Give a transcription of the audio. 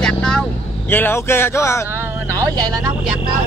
Giặt đâu. Vậy là ok hả chú à? Nổi vậy là nó không giặt đâu.